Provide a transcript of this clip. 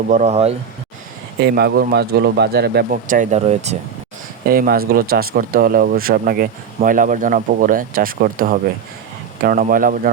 বড় হয়। এই মাগুর মাছগুলো বাজারে ব্যাপক চাহিদা রয়েছে। এই মাছগুলো চাষ করতে হলে অবশ্যই আপনাকে ময়লা আবর্জনা পুকুরে চাষ করতে হবে, কেননা ময়লা আবর্জনা।